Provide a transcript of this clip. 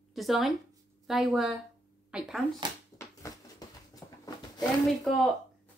Design. They were £8. Then we've got